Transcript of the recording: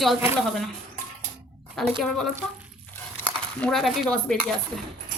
জল থাকলে হবে না, তাহলে কী হবে বলো তো, মোড়াকাটির রস বেরিয়ে আসবে।